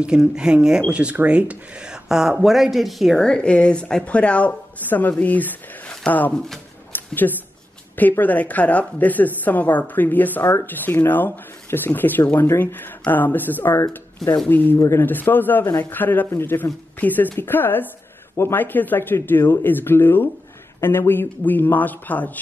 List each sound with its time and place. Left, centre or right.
0.0 s speech: centre
3.2 s speech: centre
6.9 s a sound: left
8.2 s speech: centre
14.8 s speech: left
15.0 s speech: left